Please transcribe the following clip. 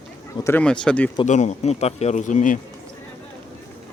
Отримає ще дві в подарунок. Ну так я розумію.